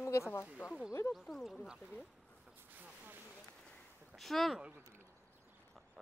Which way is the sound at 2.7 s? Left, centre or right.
Right.